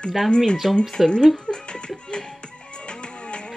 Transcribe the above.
दामी जम्प्सहरू।